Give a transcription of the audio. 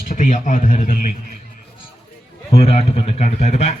ಶ್ರೇಷ್ಠತೆಯ ಆಧಾರದಲ್ಲಿ ಹೋರಾಟವನ್ನು ಕಾಣ್ತಾ ಇದ್ದಾವೆ.